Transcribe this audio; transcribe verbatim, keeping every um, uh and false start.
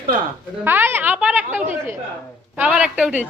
হ্যাঁ, আবার একটা উঠেছে, আবার একটা উঠেছে।